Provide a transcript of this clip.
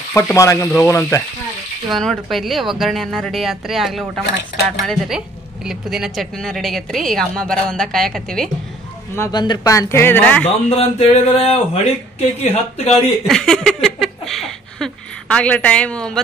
ಪಟ್ ಮಾಡಂಗಂದ್ರೆ ಹೋಗೋಣಂತೆ. ಇವಾಗ ನೋಡ್ರಪ್ಪ, ಇಲ್ಲಿ ಒಗ್ಗರಣೆ ಅನ್ನ ರೆಡಿ ಆತ್ರಿ. ಆಗ್ಲೇ ಊಟ ಮಾಡಕ್ ಸ್ಟಾರ್ಟ್ ಮಾಡಿದ್ರಿ. ಇಲ್ಲಿ ಪುದೀನ ಚಟ್ನಿನ ರೆಡಿ ಆಗೈತ್ರಿ. ಈಗ ಅಮ್ಮ ಬರೋದೊಂದ ಕಾಯಕತ್ತೀವಿ. ಅಮ್ಮ ಬಂದ್ರಪ್ಪ ಅಂತ ಹೇಳಿದ್ರ, ಬಂದ್ರ ಅಂತ ಹೇಳಿದ್ರೆ ಹೊಡಿಕೇಕಿ 10 ಗಾಡಿ. ಆಗ್ಲೇ ಟೈಮ್.